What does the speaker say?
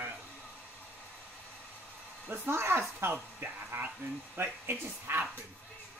Let's not ask how that happened. Like, it just happened.